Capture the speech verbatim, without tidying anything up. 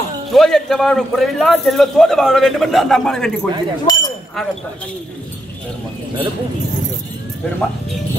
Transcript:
நோயற்ற வாழ்வு குறைவில்லா செல்வத்தோடு வாழ வேண்டும் என்று அந்த அம்மாவை வேண்டிக் கொள்கிறேன். ஆகட்டும். பெருமா.